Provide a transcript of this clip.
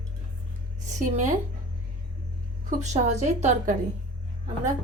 সিমের খুব সহজেই তরকারি। আমরা।